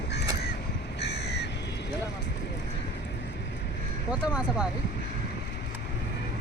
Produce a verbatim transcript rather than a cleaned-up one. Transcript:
कोणता मासा भारी?